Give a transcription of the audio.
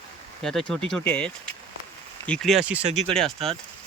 हे आता छोटी छोटी आहेत. इकडे अशी सगळीकडे असतात.